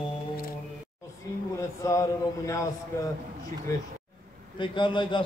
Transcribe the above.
O singură țară românească și creștină pe care l-ai dat.